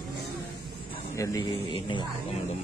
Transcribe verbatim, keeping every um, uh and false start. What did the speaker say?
Jadi ini ya teman-teman.